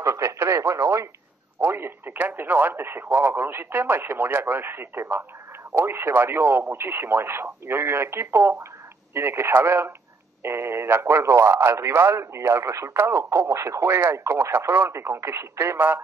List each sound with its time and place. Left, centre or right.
0.0 s speech: right
1.6 s speech: right
2.1 s speech: right
13.8 s speech: right